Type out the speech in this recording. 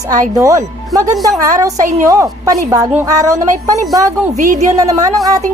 Idol, magandang araw sa inyo. Panibagong araw na may panibagong video na naman ang ating